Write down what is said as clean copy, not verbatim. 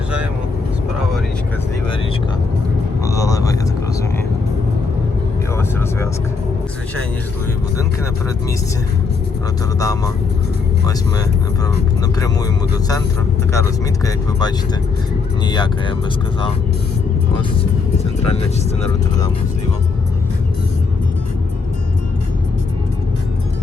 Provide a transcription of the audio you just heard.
Їжджаємо, справа річка, зліва річка, залива, я так розумію. І ось розв'язка. Звичайні житлові будинки на передмісті Роттердама. Ось ми напрямуємо до центру. Така розмітка, як ви бачите, ніяка, я би сказав. Ось центральна частина Роттердаму зліва.